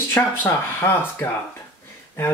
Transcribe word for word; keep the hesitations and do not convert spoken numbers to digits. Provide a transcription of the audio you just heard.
Chaps are Hearthguard. Now